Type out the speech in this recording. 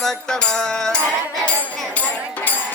தட.